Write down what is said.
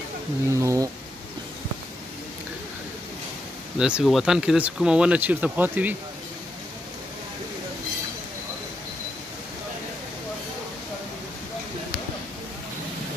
نو داسې په وطن کې داسې کومه ونه چیرته پاتې وي؟